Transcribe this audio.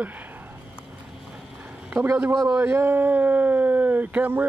Kamikaze Flyboy, yay! Captain.